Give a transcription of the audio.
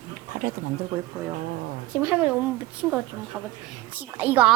카레도 만들고 있고요. 지금 할머니 옷 묻힌 거 좀 봐봐. 지금 이거.